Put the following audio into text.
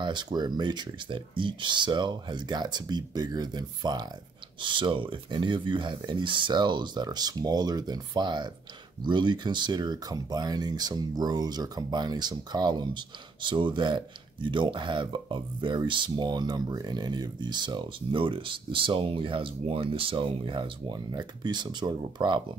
Chi-square matrix that each cell has got to be bigger than 5. So if any of you have any cells that are smaller than 5, really consider combining some rows or combining some columns so that you don't have a very small number in any of these cells. Notice this cell only has one, this cell only has one, and that could be some sort of a problem.